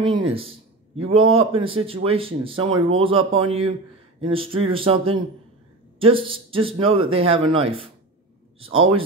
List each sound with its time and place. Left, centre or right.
0.0 s speech: centre
1.2 s a man's voice: right
1.5 s speech: centre